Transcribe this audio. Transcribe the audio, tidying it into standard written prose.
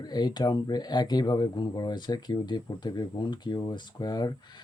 এই টার্ম একইভাবে গুণ করা হয়েছে, কিউ দিয়ে প্রত্যেকের গুণ, কিউ স্কোয়ার।